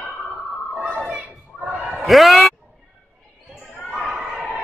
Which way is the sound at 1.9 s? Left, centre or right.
Centre.